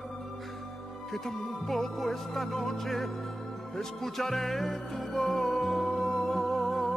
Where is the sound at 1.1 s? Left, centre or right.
Centre.